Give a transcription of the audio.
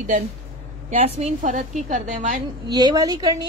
Done. Yasmin Farhat की कर दें वन, ये वाली करनी।